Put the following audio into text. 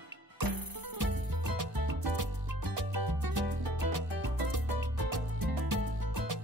(no speech)